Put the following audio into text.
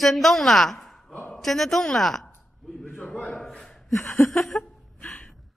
真动了，真的动了。我以为这坏了。